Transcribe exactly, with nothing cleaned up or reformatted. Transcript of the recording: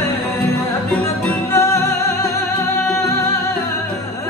Àddina.